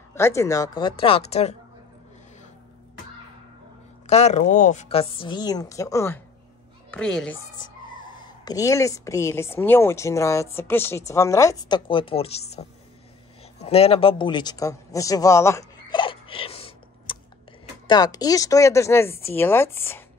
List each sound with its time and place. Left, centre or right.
0.1 s speech: centre
4.1 s speech: left; by 7.3 s centre
7.5 s speech: centre
13.6 s a sound: centre
17.8 s speech: centre